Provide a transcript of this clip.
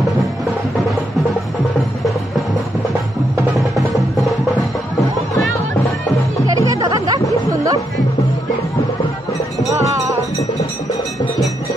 দোকান দেখ কি সুন্দর।